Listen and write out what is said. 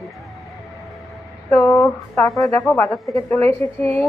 তো তারপরে দেখো বাজার থেকে চলে এসেছি।